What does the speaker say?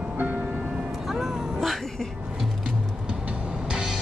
Hello.